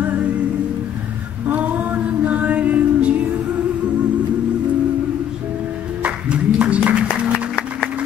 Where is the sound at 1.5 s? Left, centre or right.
Right.